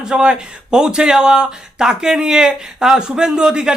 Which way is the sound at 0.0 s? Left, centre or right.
Centre.